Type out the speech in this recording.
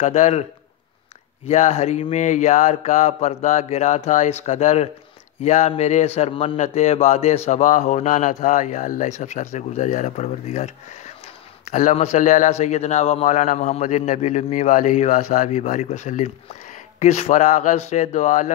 कदर, या हरीमे यार का पर्दा गिरा था इस कदर, या मेरे सर मन्नते बाद सबा होना न था। या अल्लाह, सब सर से गुजर जा रहा परवरदिगार। अल्लाहुम्मा सल्ली अला सय्यिदना व मौलाना मुहम्मदिन नबील उम्मी व आलिहि व अस्हाबिही बारिक वसल्लम। किस फ़रागत से दो आलम।